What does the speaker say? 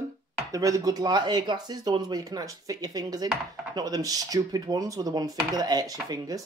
The really good light ear glasses, the ones where you can actually fit your fingers in. Not with them stupid ones with the one finger that hurts your fingers.